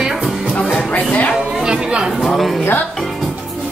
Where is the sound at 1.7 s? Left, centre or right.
Centre.